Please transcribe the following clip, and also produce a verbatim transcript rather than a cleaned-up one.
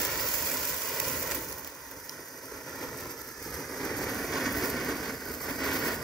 (no speech)